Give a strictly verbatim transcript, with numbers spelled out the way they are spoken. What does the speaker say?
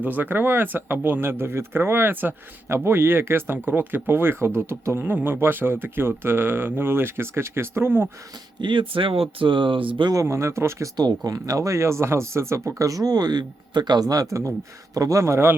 Дозакривається, або не довідкривається, або є якесь там коротке по виходу. Тобто, ну, ми бачили такі от е, невеличкі скачки струму, і це от е, збило мене трошки з толку. Але я зараз все це покажу, і така, знаєте, ну, проблема реально.